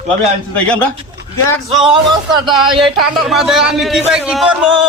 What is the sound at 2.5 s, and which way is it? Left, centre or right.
A man's voice, centre.